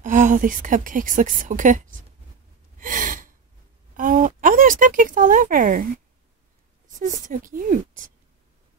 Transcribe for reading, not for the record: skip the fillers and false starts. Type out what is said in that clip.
Oh, these cupcakes look so good. Oh, there's cupcakes all over. This is so cute.